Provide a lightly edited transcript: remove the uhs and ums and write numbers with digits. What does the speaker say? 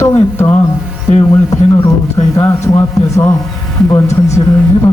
활동했던 내용을 배너로 저희가 종합해서 한번 전시를 해봤습니다.